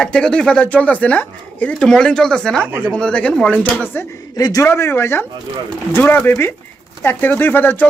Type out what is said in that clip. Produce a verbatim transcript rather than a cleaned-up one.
এক থেকে দুই ফেদার চলতেছে না? এই যে একটু মল্টিং চলতেছে না? এই যে বন্ধুরা দেখেন, মল্টিং চলতেছে। এটা জোড়া বেবি ভাইজান? জোড়া বেবি, এক থেকে দুই ফেদার চল।